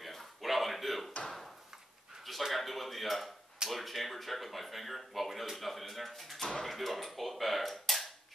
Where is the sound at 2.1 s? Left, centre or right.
Right.